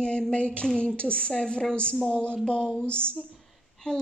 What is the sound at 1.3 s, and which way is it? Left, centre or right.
Speech, centre.